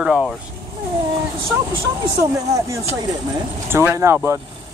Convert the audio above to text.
Man, show me something that had them say that, man. Too late now, bud.